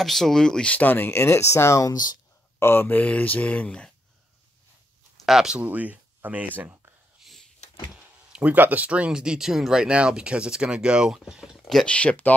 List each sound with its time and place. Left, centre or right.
0.0 s speech: centre
0.7 s speech: left
2.6 s speech: left
3.0 s speech: left
5.2 s speech: centre
5.6 s speech: right
7.2 s a sound: centre
7.9 s a sound: centre
8.5 s speech: right; by 11.8 s centre
11.8 s speech: centre